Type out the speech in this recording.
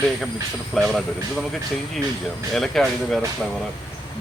ഒക്കെ മിക്സഡ് ഫ്ലേവറായിട്ട് വരും. ഇത് നമുക്ക് ചേഞ്ച് ചെയ്യുകയും ചെയ്യാം. ഏലക്ക ആഡ് ചെയ്ത് വേറെ ഫ്ലേവർ.